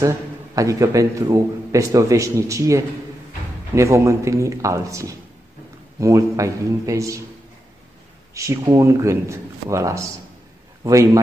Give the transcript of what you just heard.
Adică pentru peste o veșnicie, ne vom întâlni alții, mult mai limpezi și cu un gând vă las. Vă